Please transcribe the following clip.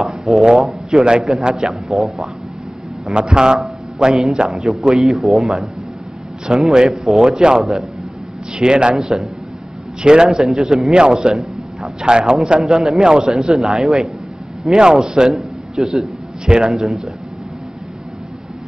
佛就来跟他讲佛法，那么他观音长就皈依佛门，成为佛教的伽蓝神。伽蓝神就是妙神，彩虹山庄的妙神是哪一位？妙神就是伽蓝尊者。